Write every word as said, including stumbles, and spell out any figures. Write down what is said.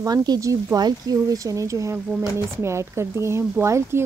One के जी boil किए हुए चने जो हैं वो मैंने इसमें ऐड कर दिए हैं। बॉयल किए।